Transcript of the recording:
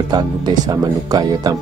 Desa Manukaya.